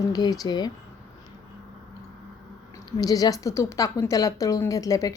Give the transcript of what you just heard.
घ्यायचे. म्हणजे जास्त तूप टाकून त्याला तळून घेतल्यापेक्षा.